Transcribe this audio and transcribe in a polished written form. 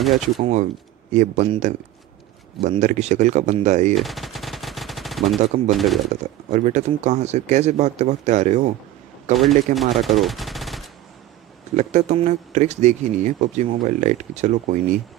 भी आ चुका हूँ। अब ये बंदर की शक्ल का बंदा है, ये बंदा कम बंदर ज़्यादा था। और बेटा तुम कहाँ से कैसे भागते भागते आ रहे हो, कवर लेके मारा करो। लगता है तुमने ट्रिक्स देखी नहीं है PUBG mobile light की। चलो कोई नहीं।